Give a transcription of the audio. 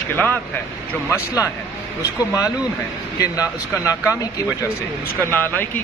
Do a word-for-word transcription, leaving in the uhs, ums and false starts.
मुश्किलात है, जो मसला है, उसको मालूम है कि ना, उसका नाकामी की वजह से, उसका नालायकी।